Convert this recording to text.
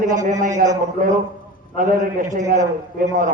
భీమయ్య గారు ముట్లూరు, నల్లూరి కృష్ణయ్య గారు భీమవరం.